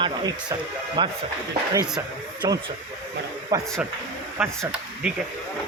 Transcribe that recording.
8, 61, 62, 63, 64, 65, 65, ठीक आहे.